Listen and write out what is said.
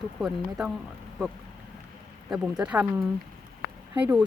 ทุกคนไม่ต้องปก แต่บุ๋มจะทำให้ดู